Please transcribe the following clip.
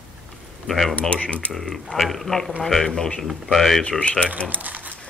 Do I have a motion to pay? I'll make a motion. Okay, motion pays or second?